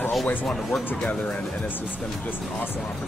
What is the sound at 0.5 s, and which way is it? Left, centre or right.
Speech, centre.